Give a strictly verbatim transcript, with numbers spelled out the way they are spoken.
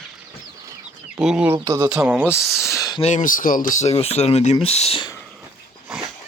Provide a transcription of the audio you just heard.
Bu grupta da tamamız. Neyimiz kaldı size göstermediğimiz?